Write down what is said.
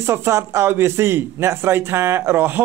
សុទ្ធសាធឲ្យវាស៊ី។ អ្នកស្រីថារហូត។